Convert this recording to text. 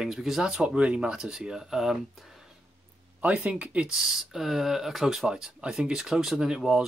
Because that's what really matters here. I think it's a close fight. I think it's closer than it was.